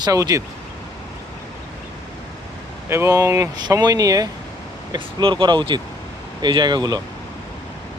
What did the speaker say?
আসা উচিত এবং সময় নিয়ে এক্সপ্লোর করা উচিত এই জায়গাগুলো।